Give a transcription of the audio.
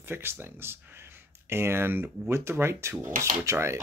Fix things. And with the right tools, which I